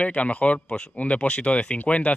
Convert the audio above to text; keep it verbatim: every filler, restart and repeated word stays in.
Que a lo mejor pues, un depósito de cincuenta,